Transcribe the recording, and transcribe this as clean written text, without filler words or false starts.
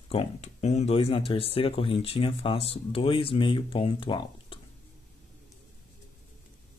Conto 1, 2, na terceira correntinha faço 2 meio ponto alto.